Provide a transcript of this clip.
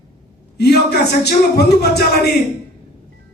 ఈ యొక్క సెక్షన్లు పొందుపరచాలని.